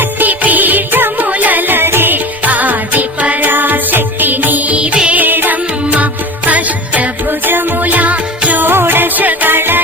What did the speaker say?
పీఠములలరే ఆది పరాశక్తి నీవేనమ్మ. అష్టభుజముల షోడశ కళ.